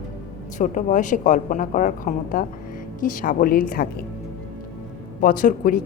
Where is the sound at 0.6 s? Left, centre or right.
Left.